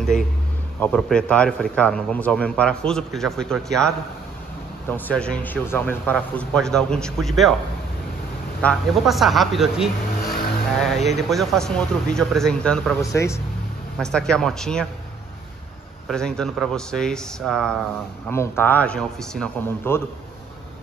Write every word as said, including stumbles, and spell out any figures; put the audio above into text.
Ao proprietário, falei, cara, não vamos usar o mesmo parafuso porque ele já foi torqueado. Então se a gente usar o mesmo parafuso pode dar algum tipo de B O. Tá? Eu vou passar rápido aqui, é, e aí depois eu faço um outro vídeo apresentando pra vocês. Mas tá aqui a motinha, apresentando pra vocês a, a montagem, a oficina como um todo.